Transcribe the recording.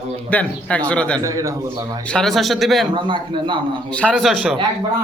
দেন, এক জোড়া দেন। এটা হবে না ভাই। 650 দিবেন? আমরা না কিনে, না না হবে না। 650। একবার।